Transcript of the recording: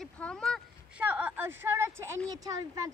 Palma. Shout out to any Italian fans.